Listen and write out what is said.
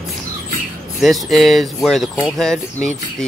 This is where the cold head meets the